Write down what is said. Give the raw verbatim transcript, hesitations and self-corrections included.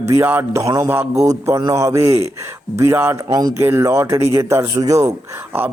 বিরাট ধনভাগ্য উৎপন্ন হবে, বিরাট অঙ্কের লটারি জেতার সুযোগ।